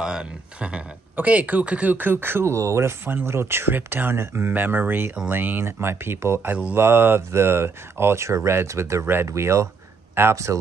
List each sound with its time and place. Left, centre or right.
0.0 s speech: centre; by 2.5 s right
2.5 s speech: right
3.3 s speech: right
4.6 s speech: right